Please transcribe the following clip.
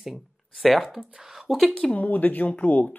Certo? O que que muda de um para o outro?